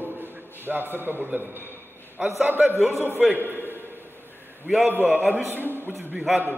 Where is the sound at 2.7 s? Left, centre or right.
Right.